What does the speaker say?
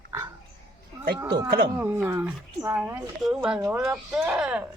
এই তো খেলাম। ভালো লাগছে।